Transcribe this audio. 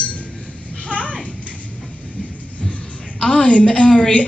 Hi. I'm Ari.